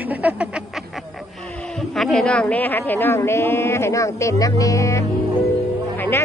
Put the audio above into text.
หัดให้น้องแน่ หัดให้น้องแน่ ให้น้องเต้นนำแน่ ให้นาง